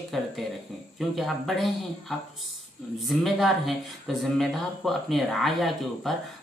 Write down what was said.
करते रहें, क्योंकि आप बड़े हैं, आप ज़िम्मेदार हैं, तो ज़िम्मेदार को अपने राया के ऊपर।